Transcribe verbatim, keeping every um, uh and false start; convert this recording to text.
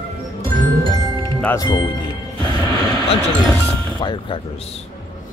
That's what we need. A bunch of these firecrackers.